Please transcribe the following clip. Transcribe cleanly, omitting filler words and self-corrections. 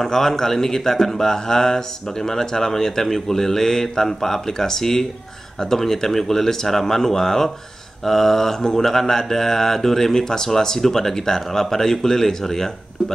Kawan-kawan, kali ini kita akan bahas bagaimana cara menyetem ukulele tanpa aplikasi atau menyetem ukulele secara manual menggunakan nada do re mi fa sol la si do pada gitar, pada ukulele, sorry ya.